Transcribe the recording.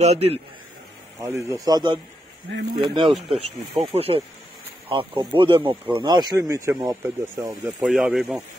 Radili. Ali za sada je neuspešni pokušaj. Ako budemo pronašli, mi ćemo opet da se ovde pojavimo.